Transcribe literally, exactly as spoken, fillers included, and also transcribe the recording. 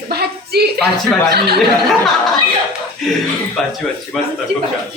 भाची. भाची, भाची, भाची, भाची, मस्त, खूप छान.